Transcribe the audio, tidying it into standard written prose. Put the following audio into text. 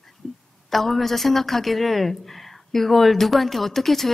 나오면서 생각하기를 이걸 누구한테 어떻게 줘야